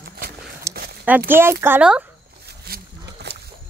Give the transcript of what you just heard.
Aquí hay caro.